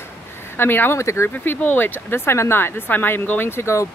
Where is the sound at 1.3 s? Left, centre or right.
Left.